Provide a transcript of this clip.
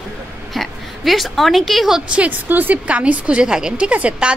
হ্যাঁ ভিউয়ার্স, অনেকেই হচ্ছে এক্সক্লুসিভ কামিজ খুঁজে থাকেন, ঠিক আছে?